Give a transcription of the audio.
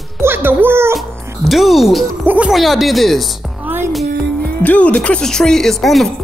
What the world? Dude, which one y'all did this? I did it. Dude, the Christmas tree is on the...